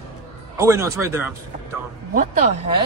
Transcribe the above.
Oh wait, no, it's right there. I'm dumb. What the heck?